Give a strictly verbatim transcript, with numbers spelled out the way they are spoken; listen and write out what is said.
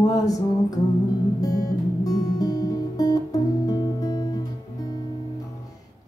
Was all gone.